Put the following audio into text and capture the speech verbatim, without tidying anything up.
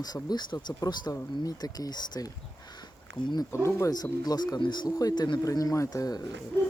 Особисто, це просто мій такий стиль. Кому не подобається, будь ласка, не слухайте, не приймайте.